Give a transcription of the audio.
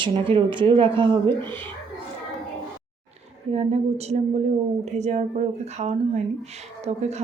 সোনাকে রোদ্রেও রাখা হবে। রান্না করছিলাম বলে ও উঠে যাওয়ার পরে ওকে খাওয়ানো হয়নি, তো ওকে।